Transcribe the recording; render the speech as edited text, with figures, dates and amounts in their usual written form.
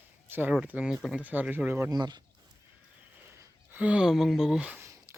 सारे वाटतं, मी पण आता सारे थोडे वाढणार. हा, मग बघू.